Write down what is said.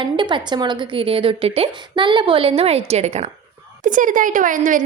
2 പച്ചമുളക് കീറിയതും ഇട്ടിട്ട് നല്ലപോലെ ഒന്ന് വഴറ്റിയെടുക്കണം. ഇത് ചെറുതായിട്ട് വഴന്ന് വരുന്ന